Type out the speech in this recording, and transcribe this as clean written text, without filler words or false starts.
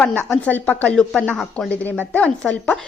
ಒಂದು ಸ್ವಲ್ಪ ಕಲ್ಲುಪ್ಪನ್ನು ಹಾಕ್ಕೊಂಡಿದ್ದೀನಿ ಮತ್ತು ಒಂದು ಸ್ವಲ್ಪ.